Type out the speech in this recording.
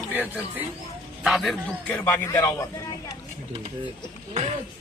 এসেছি তাদের দুঃখের ভাগীদার হওয়ার জন্য।